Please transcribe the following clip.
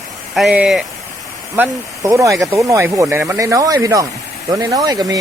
ไอ้มันโตน้อยกับโตน้อยโพดเนี่ย มันน้อยๆ พี่น้อง โตน้อยๆ ก็มี